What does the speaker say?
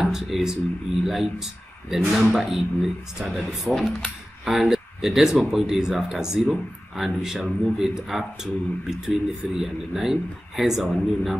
Is we write the number in standard form, and the decimal point is after 0, and we shall move it up to between 3 and 9. Hence our new number.